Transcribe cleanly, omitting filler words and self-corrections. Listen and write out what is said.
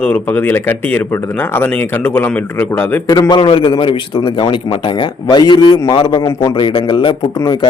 ஒரு பகுதியில் கட்டி ஏற்பட்டதுன்னா அதை நீங்கள் கண்டுகொள்ளாமல் விட்டுறக்கூடாது. பெரும்பாலானவர்கள் இந்த மாதிரி விஷயத்தை வந்து கவனிக்க மாட்டாங்க. வயிறு, மார்பகம் போன்ற இடங்களில் புற்றுநோய்.